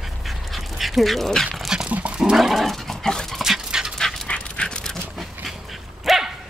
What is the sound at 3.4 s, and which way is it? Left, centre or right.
Dog, centre.